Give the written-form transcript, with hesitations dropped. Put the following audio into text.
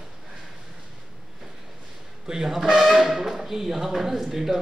तो यहाँ पर देखो कि यहाँ पर ना इस डेटा।